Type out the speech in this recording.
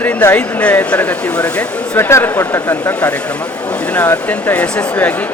1ರಿಂದ 5ನೇ ತರಗತಿವರೆಗೆ ಸ್ವೆಟರ್ ಕೊಡ್ತಕ್ಕಂಥ ಕಾರ್ಯಕ್ರಮ. ಇದನ್ನು ಅತ್ಯಂತ ಯಶಸ್ವಿಯಾಗಿ.